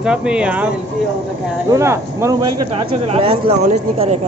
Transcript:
दिखत नहीं यार। सेल्फी हो गया। लो ना, मोर मोबाइल के टार्च चला। फ्लैश ला ऑन नहीं करे।